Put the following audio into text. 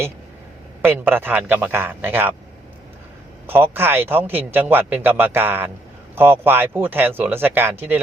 เป็นประธานกรรมการนะครับ ขอไข่ท้องถิ่นจังหวัดเป็นกรรมการคอควายผู้แทนส่วนราชการที่ได้